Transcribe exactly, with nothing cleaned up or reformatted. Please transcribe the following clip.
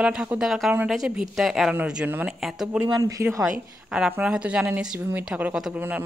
ঠাকুর দেখার কারণ এটাই যে ভিড়টা এড়ানোর জন্য, মানে এত পরিমাণ ভিড় হয়। আর আপনারা হয়তো জানেনই শ্রীভূমির ঠাকুরের কত পরিমাণ।